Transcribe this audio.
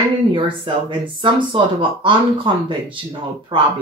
Finding yourself in some sort of an unconventional problem.